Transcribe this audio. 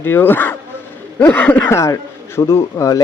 Video আর শুধু।